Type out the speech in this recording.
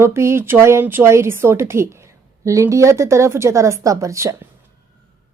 આરોપી જોય એન્ડ જોય રિસોર્ટથી લિંડિયત તરફ જતા રસ્તા પર છે.